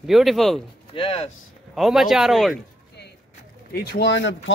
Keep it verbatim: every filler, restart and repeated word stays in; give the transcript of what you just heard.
Beautiful. Yes. How much are old? Each one of.